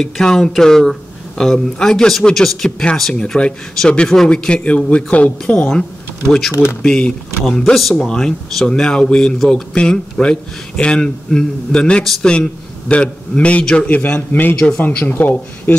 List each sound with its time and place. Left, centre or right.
0.0 s a man's voice: centre
3.2 s a man's voice: centre
6.5 s speech: left
6.8 s a man's voice: centre
7.7 s a man's voice: centre; by 15.7 s left